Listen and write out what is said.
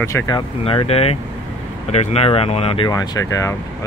Check out another day, but there's another round one I do want to check out.